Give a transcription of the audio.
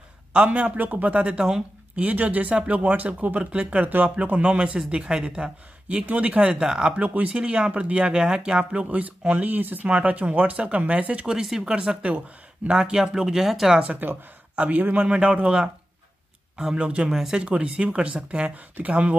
अब मैं आप लोग को बता देता हूँ, ये जो जैसे आप लोग व्हाट्सएप के ऊपर क्लिक करते हो आप लोग को नो मैसेज दिखाई देता है। ये क्यों दिखाई देता है आप लोग को? इसीलिए यहाँ पर दिया गया है कि आप लोग इस स्मार्ट वॉच में व्हाट्सएप का मैसेज को रिसीव कर सकते हो, ना कि आप लोग जो है चला सकते हो। अब ये भी मन में डाउट होगा, हम लोग जो मैसेज को रिसीव कर सकते हैं तो क्या हम